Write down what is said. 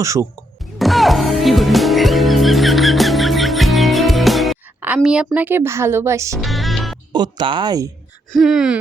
সুখ। আমি আপনাকে ভালোবাসি। ও তাই? হুম।